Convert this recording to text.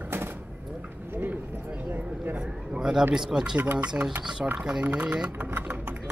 और अब इसको अच्छी तरह से शॉर्ट करेंगे ये।